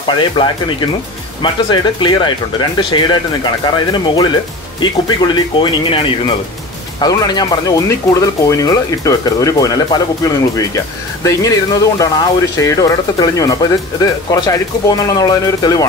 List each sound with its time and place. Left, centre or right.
0.0 s speech: left